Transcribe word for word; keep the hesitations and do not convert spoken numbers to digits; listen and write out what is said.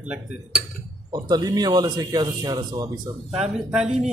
लगते थे। और तालीमी हवाले से क्या ख्याल है सवाबी साहब? तालीमी।